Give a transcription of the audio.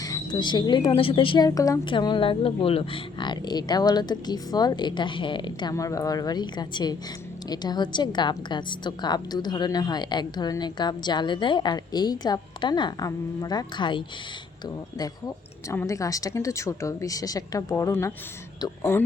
তো সেগুলোই তোমাদের সাথে শেয়ার করলাম, কেমন লাগলো বলো। আর এটা বলো তো কী ফল? এটা হ্যাঁ, এটা আমার বাবার বাড়ির কাছে। এটা হচ্ছে গাব গাছ। তো গাব দু ধরনের হয়, এক ধরনের গাব জালে দেয়, আর এই গাবটা না আমরা খাই। তো দেখো আমাদের গাছটা কিন্তু ছোট, বিশেষ একটা বড় না। তো।